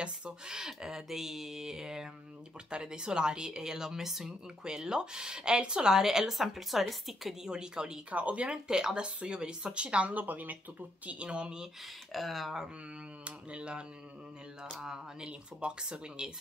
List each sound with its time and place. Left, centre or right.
0.0 s a woman's voice: right
5.9 s a woman's voice: centre
7.4 s a woman's voice: centre
8.1 s speech: right
8.5 s a woman's voice: centre
10.1 s speech: right
11.1 s a woman's voice: right
12.1 s a woman's voice: centre
13.2 s a woman's voice: right
14.9 s a woman's voice: right